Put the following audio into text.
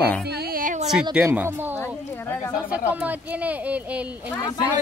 Sí, es volado Sí quema. Como, no sé cómo tiene el mensaje.